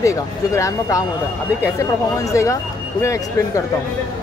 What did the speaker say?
देगा जो रैम में काम होता है। अभी कैसे परफॉर्मेंस देगा वो मैं एक्सप्लेन करता हूँ।